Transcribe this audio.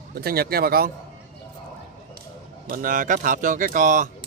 Bình xăng Nhật nha bà con. Mình kết hợp cho cái co.